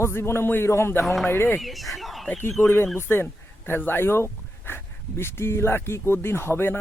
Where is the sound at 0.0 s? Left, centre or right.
Left.